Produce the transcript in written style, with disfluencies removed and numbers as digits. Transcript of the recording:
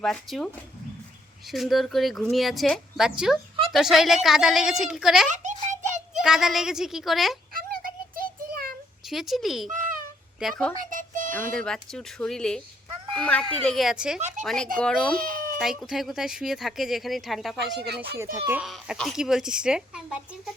বাচ্চু সুন্দর করে ঘুমিয়ে আছে। বাচ্চু, তোর শরীরে কাদা লেগেছে কি করে? কাদা লেগেছে কি করে? ছুঁয়েছিলি? দেখো আমাদের বাচ্চুর শরীরে মাটি লেগে আছে, অনেক গরম, তাই কোথায় কোথায় শুয়ে থাকে, যেখানে ঠান্ডা পায় সেখানে শুয়ে থাকে। আর তুই কি বলছিস রে? আমি বাচ্চার।